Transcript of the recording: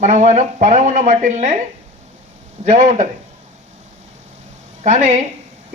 మనం పరం ఉన్న మట్టిలోనే జవ ఉంటుంది. కానీ.